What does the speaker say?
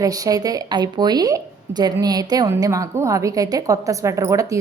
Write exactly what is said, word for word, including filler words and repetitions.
Fresh అయితే అయిపోయి journey అయితే ఉంది మాకు. హవికి అయితే కొత్త స్వెటర్ కూడా.